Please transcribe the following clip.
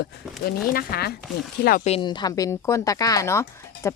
ตัวนี้นะคะนี่ที่เราเป็นทำเป็นก้นตะกร้าเนาะจะ